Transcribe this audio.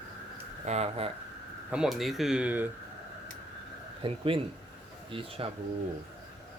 ฮะ ทั้งหมดนี้คือ เพนกวิน อีชาบู